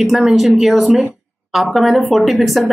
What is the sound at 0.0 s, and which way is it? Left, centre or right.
Speech, centre.